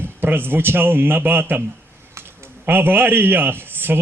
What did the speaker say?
Прозвучал набатом. Авария!